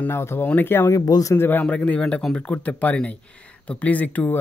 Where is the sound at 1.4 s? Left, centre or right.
Left.